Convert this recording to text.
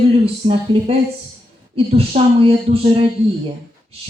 Дивлюсь на хлібець, і душа моя дуже радіє, що